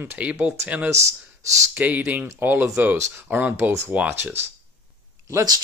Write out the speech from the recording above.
Table tennis, skating, all of those are on both watches. Let's